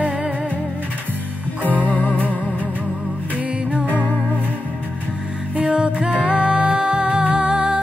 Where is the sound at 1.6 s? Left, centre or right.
Left.